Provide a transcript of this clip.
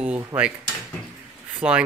Like flying.